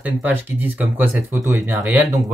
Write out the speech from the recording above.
Certaines pages qui disent comme quoi cette photo est bien réelle. Donc